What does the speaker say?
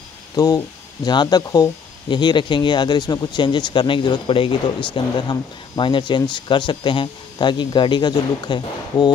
तो जहाँ तक हो यही रखेंगे। अगर इसमें कुछ चेंजेस करने की ज़रूरत पड़ेगी तो इसके अंदर हम माइनर चेंज कर सकते हैं, ताकि गाड़ी का जो लुक है वो।